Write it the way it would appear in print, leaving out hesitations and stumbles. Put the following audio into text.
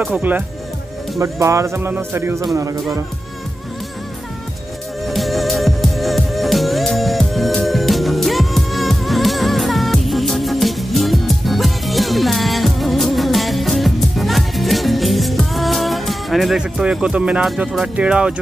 खोखला है, बट बाहर से मतलब सरियों से बना रखा सारा। मैंने देख सकते हो ये कुतुब मीनार जो थोड़ा टेढ़ा हो।